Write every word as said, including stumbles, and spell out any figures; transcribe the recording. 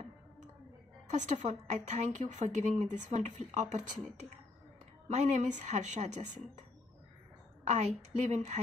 First of all, I thank you for giving me this wonderful opportunity. My name is Harsha Jacinth. I live in.